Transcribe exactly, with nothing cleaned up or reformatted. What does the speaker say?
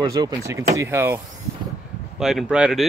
Doors open so you can see how light and bright it is.